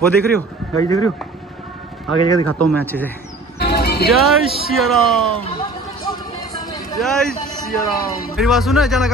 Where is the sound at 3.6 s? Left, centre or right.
Left.